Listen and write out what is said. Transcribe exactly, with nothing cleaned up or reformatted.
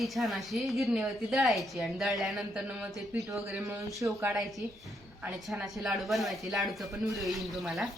ती छान अशी गिरणीवरती दळायची आणि दळल्यानंतर मग ते पीठ वगैरे मिळून शेव काढायची आणि छान असे लाडू बनवायचे. लाडूचा पण व्हिडिओ येईल तुम्हाला.